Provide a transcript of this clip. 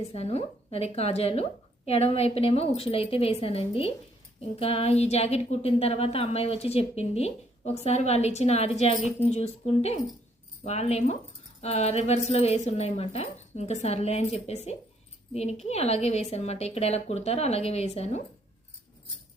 వేసాను, అదే కాజాలు. ఎడమ వైపునేమో ఉక్షులు అయితే వేసానండి. ఇంకా ఈ జాకెట్ కుట్టిన తర్వాత అమ్మాయి వచ్చి చెప్పింది, ఒకసారి వాళ్ళు ఇచ్చిన ఆది జాకెట్ని చూసుకుంటే వాళ్ళేమో రివర్స్లో వేసి ఉన్నాయన్నమాట. ఇంకా సర్లే అని చెప్పేసి దీనికి అలాగే వేసాను అనమాట. ఇక్కడ ఎలా కుడతారో అలాగే వేసాను.